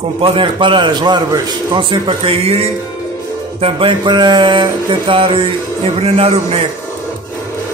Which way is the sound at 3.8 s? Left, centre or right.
Right.